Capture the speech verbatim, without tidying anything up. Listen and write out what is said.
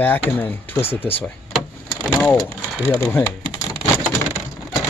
Back and then twist it this way. No, the other way.